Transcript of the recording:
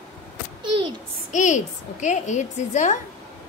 Eats. Eats. Okay, eats is a.